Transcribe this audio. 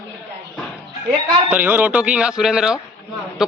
तर ह्यो रोटो किंग हा सुरेंद्र. तो.